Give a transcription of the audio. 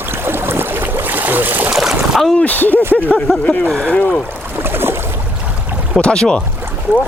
아우, 씨. 다시 와.